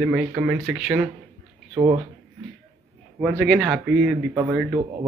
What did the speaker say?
My comment section. So once again, happy Deepavali to